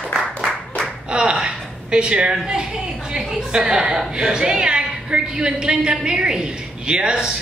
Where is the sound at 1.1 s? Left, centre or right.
Right.